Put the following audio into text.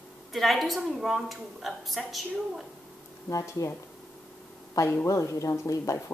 Did I do something wrong to upset you? Not yet. But you will if you don't leave by 4.